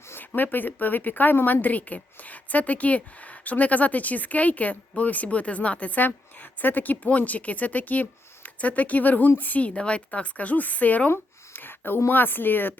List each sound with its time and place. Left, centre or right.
0.2 s speech: left
1.6 s a woman's voice: left
6.6 s speech: left
7.1 s a woman's voice: left
11.5 s speech: left